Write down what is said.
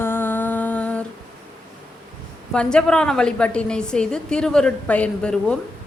பஞ்சபுராண வழிபாட்டினை செய்து திருவருட்பயன் பெறுவோம்.